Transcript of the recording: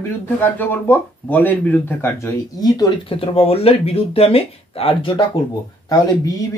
বিরুদ্ধে কার্য করব? বলের বিরুদ্ধে কার্য। এই ই তড়িৎ ক্ষেত্র প্রাবল্যের বিরুদ্ধে আমি কার্যটা করব। তাহলে বি।